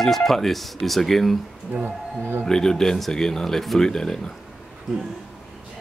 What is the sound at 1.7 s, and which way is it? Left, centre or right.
Speech, right.